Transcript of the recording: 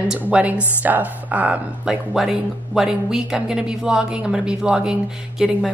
Wedding stuff, like wedding week, I'm gonna be vlogging. I'm gonna be vlogging getting my